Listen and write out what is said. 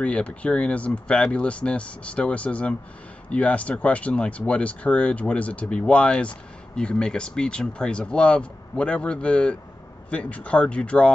Epicureanism, fabulousness, Stoicism. You ask their question like, what is courage? What is it to be wise? You can make a speech in praise of love. Whatever the card you draw.